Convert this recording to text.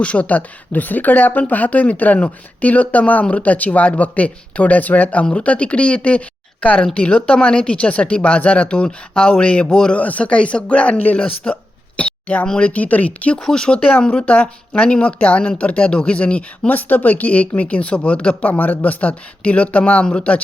खुश होतात. दुसरीकडे आपण पाहतोय मित्रांनो, तिलोत्तमा अमृताची वाट बघते. थोड्याच वेळात अमृता तिकडे येते, कारण तिलोत्तमाने तिच्यासाठी बाजारातून आवळे, बोर असं काही सगळं आणलेलं असतं. त्यामुळे ती तर इतकी खुश होते अमृता. आणि मग त्यानंतर त्या दोघीजणी मस्तपैकी एकमेकींसोबत गप्पा मारत बसतात. तिलोत्तमा अमृताच्या.